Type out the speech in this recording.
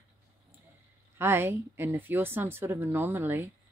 Hey, and if you're some sort of anomaly,